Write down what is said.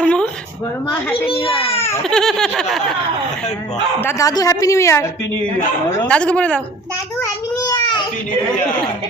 বড়মা, happy new year. দাদু, happy new year. Happy new year. দাদুকে বলে দাও। দাদু, happy new year. Happy new year.